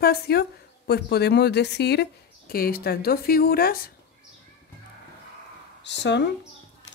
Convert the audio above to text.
Espacio, pues podemos decir que estas dos figuras son